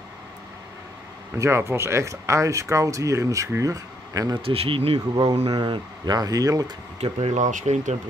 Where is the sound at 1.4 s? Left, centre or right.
Right.